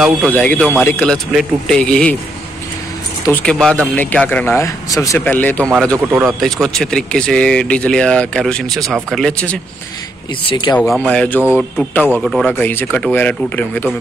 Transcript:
Out हो जाएगी तो हमारी क्लच प्लेट टूटेगी ही। तो उसके बाद हमने क्या करना है, सबसे पहले तो हमारा जो कटोरा होता है इसको अच्छे तरीके से डीजल या केरोसिन से साफ़ कर ले अच्छे से। इससे क्या होगा, हमारा जो टूटा हुआ कटोरा कहीं से कट वगैरह टूट रहे होंगे तो हमें।